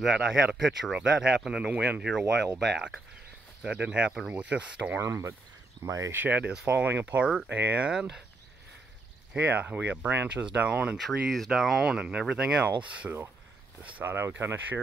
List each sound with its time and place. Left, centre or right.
0.0 s speech: centre
3.6 s speech: centre
5.0 s speech: right
5.8 s speech: right
6.1 s speech: right
9.3 s speech: right
11.0 s speech: centre
14.0 s speech: right